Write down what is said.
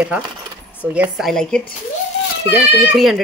था। So yes I like it, ठीक है। तो ये 300।